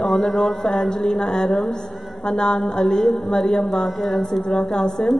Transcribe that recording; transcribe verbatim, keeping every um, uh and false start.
Honor Roll for Angelina Adams, Hanan Ali, Mariam Bakir and Sidra Qasim.